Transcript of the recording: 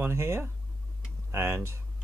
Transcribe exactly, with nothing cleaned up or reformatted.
One here, and.